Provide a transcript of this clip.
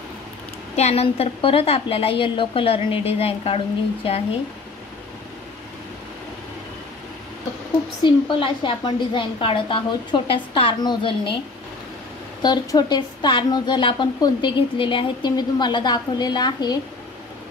त्यानंतर परत आपल्याला येलो कलरने डिझाईन काढून घ्यायची आहे. खूप सिंपल अशी आपण डिझाईन काढत आहोत छोट्या स्टार नोझलने. तर छोटे स्टार नोझल आपण कोणते घेतलेले आहेत ते मी तुम्हाला दाखवलेलं आहे.